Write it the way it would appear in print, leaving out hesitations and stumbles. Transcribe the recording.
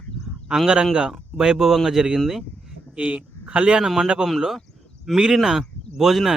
అంగరంగ వైభవంగా జరిగింది. ఈ కళ్యాణ మండపంలో మిగిలిన భోజన.